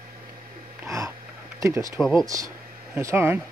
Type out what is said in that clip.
I think that's 12 volts. It's on.